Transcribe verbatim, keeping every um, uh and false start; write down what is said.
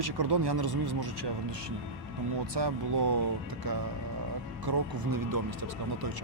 Кордон, я не розумів, зможу чи я вернусь чи ні. Тому це було таке крок в невідомість, я б сказав, на той час.